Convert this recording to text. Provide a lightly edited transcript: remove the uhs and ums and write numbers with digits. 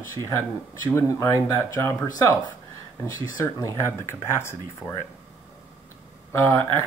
She wouldn't mind that job herself, and she certainly had the capacity for it.